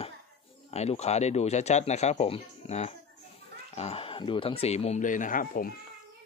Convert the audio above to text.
ให้ลูกค้าได้ดูชัดๆนะครับผมนะ ดูทั้ง4มุมเลยนะครับผม